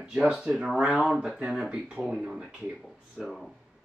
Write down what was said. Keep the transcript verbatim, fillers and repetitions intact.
Adjust it around, but then I'd be pulling on the cable. So.